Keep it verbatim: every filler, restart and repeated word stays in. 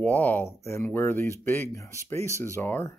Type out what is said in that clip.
Wall and where these big spaces are.